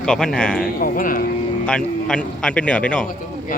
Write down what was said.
9,500 9,500 อันเป็นเนื้อไปเนาะ